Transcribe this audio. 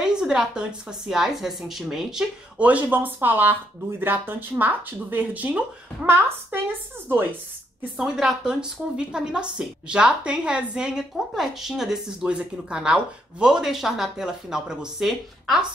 Três hidratantes faciais recentemente. Hoje vamos falar do hidratante mate, do verdinho, mas tem esses dois, que são hidratantes com vitamina C. Já tem resenha completinha desses dois aqui no canal, vou deixar na tela final para você.